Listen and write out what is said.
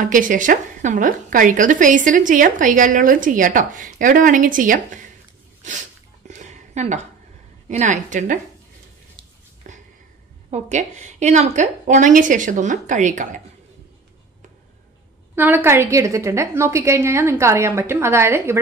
ആക്കിയ ശേഷം നമ്മൾ കഴുകുക. അത് ഫേസിലും ചെയ്യാം, കൈകാലിലുള്ളതും ചെയ്യാം കേട്ടോ, എവിടെ വേണമെങ്കിൽ ചെയ്യാം. കണ്ടോ, ഇങ്ങനെ ആയിട്ടുണ്ട്. ഓക്കെ, ഇനി നമുക്ക് ഉണങ്ങിയ ശേഷം ഇതൊന്ന് കഴുകിക്കളയാം. നമ്മൾ കഴുകി എടുത്തിട്ടുണ്ട്. നോക്കിക്കഴിഞ്ഞാൽ നിങ്ങൾക്ക് അറിയാൻ പറ്റും, അതായത് ഇവിടെ